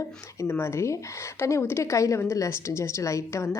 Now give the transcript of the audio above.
இந்த மாதிரி தண்ணி ஊற்றிட்டு கையில் வந்து ஜஸ்ட் லைட்டாக வந்து.